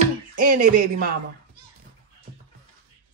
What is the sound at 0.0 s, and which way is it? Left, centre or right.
Music, centre.